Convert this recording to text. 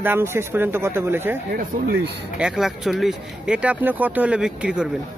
দাম শেষ পর্যন্ত কত বলেছে? এটা 40। 1,40,000। এটা আপনি কত হলে বিক্রি করবেন?